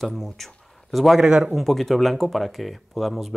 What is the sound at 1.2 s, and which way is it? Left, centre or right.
Speech, centre.